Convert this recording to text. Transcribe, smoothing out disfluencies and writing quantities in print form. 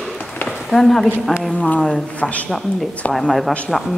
Dann habe ich einmal Waschlappen, nee, zweimal Waschlappen.